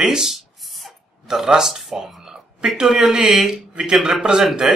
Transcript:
Is the rust formula. Pictorially, we can represent